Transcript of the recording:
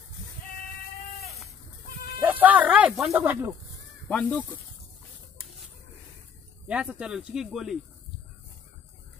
रे सर रे बंदूक भेटलो। बंदूक यहाँ से चलल छी कि गोली?